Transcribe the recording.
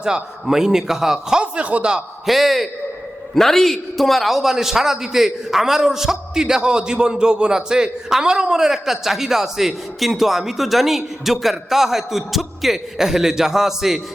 मैंने कहा खौफ खुदा। হে নারী, তোমার আহ্বানে সাড়া দিতে আমারও শক্তি, দেহ, জীবন, যৌবন আছে, আমারও মনের একটা চাহিদা আছে, কিন্তু আমি তো জানি जो करता है तू छुप के अहले जहां से।